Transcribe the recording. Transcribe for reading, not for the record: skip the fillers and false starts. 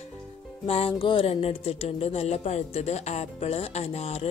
Mango ഒരെണ്ണം എടുത്തിട്ടുണ്ട്, നല്ല പഴുത്തത്. ആപ്പിള്, അനാറ്.